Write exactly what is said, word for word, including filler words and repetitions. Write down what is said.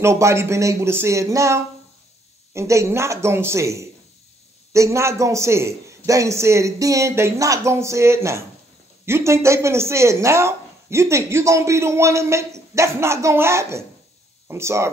Nobody been able to say it now, and they not gonna say it. They not gonna say it. They ain't said it then. They not gonna say it now. You think they finna say it now? You think you gonna be the one that make it? That's not gonna happen. I'm sorry.